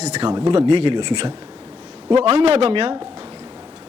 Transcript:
İstikamet. Buradan niye geliyorsun sen? Ulan aynı adam ya.